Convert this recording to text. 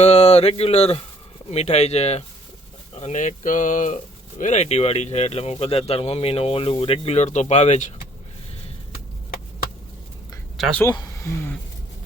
Regular મીઠાઈ છે અને એક વેરાયટી વાળી છે, એટલે હું કદાચ તાર મમ્મીને ઓલું રેગ્યુલર તો ભાવે જ. જાસુ.